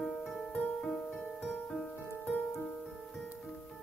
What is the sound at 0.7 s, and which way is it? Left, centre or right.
Music, centre.